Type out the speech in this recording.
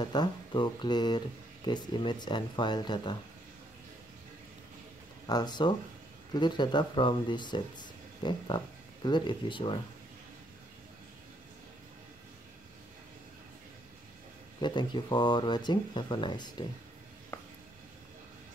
Data to clear cache image and file data. Also clear data from these sets. Okay, tap clear if you sure. Okay, thank you for watching. Have a nice day.